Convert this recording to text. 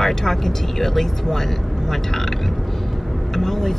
Talking to you at least one time. I'm always